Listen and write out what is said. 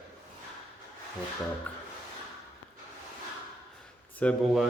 Отак. Це була.